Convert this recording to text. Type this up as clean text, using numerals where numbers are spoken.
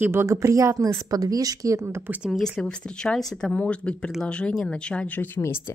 И благоприятные сподвижки, ну, допустим, если вы встречались, это может быть предложение начать жить вместе.